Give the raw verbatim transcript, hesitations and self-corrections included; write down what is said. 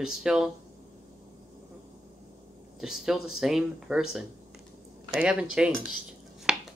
They're still, they're still the same person. They haven't changed.